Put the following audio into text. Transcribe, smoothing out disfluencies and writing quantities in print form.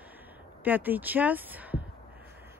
Пятый час.